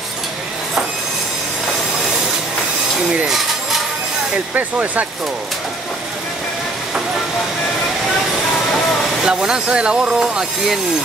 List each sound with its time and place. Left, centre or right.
3.3 s a sound: centre
4.6 s speech: right
8.7 s speech: centre